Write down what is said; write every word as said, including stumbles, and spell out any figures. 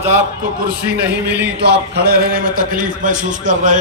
आपको कुर्सी नहीं मिली तो आप खड़े रहने में तकलीफ महसूस कर रहे।